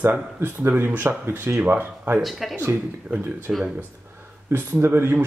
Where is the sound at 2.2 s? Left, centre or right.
Centre.